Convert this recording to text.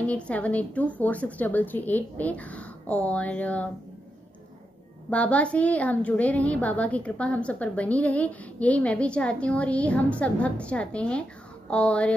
9878246338 पे। और बाबा से हम जुड़े रहें, बाबा की कृपा हम सब पर बनी रहे, यही मैं भी चाहती हूँ और यही हम सब भक्त चाहते हैं। और।